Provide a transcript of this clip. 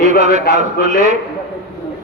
এইভাবে কাজ করলে।